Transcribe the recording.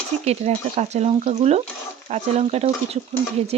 কেটে রাখা কাঁচা লঙ্কাগুলো। কাঁচা লঙ্কাটাও কিছুক্ষণ ভেজে।